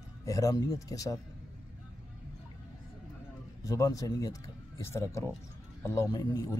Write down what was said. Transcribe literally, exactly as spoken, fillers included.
एहराम नीयत के साथ ज़ुबान से नीयत इस तरह करो, अल्लाहुम्मा इन्नी।